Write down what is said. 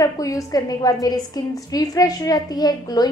Scrub को use करने के बाद मेरी स्किन रिफ्रेश हो जाती है, ग्लोइंग।